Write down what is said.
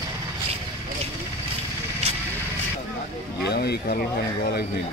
ఏమో ఈ కర్రల గోల అయిపోయింది.